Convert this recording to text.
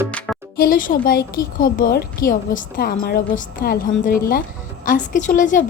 Hello সবাই, কি খবর, কি অবস্থা? আমার অবস্থা আলহামদুলিল্লাহ। আজকে চলে যাব।